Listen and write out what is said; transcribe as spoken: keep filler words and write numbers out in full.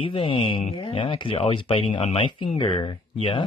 Leaving. Yeah. Yeah, because you're always biting on my finger. Yeah.